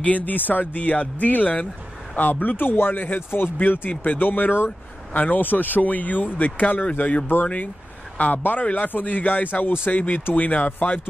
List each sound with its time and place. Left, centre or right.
0.2 s speech: left
2.5 s speech: left
3.3 s speech: left
5.1 s speech: left